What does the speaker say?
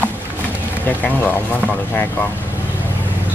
Cái cắn lộn nó còn được hai con.